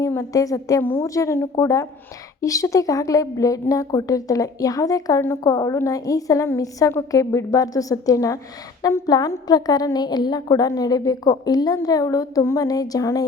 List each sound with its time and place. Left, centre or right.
0.0 s a woman's voice: centre